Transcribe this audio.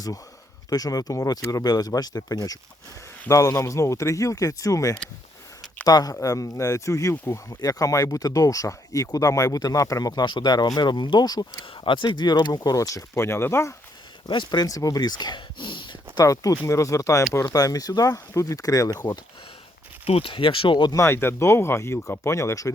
Той, що ми в тому році зробили, ось бачите, пеньочок. Дало нам знову три гілки. Цю гілку, яка має бути довша і куди має бути напрямок нашого дерева, ми робимо довшу, а цих дві робимо коротших. Поняли, да? Весь принцип обрізки. Та, тут ми розвертаємо, повертаємо і сюди, тут відкрили ход. Тут, якщо одна йде довга гілка, поняли, якщо йде